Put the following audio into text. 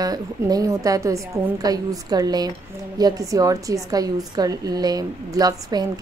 नहीं होता है तो स्पून का यूज़ कर लें या किसी और चीज़ का यूज़ कर लें। ग्लव्स पहन के।